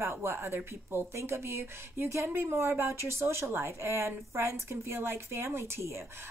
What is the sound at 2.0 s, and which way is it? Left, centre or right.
A woman's voice, right.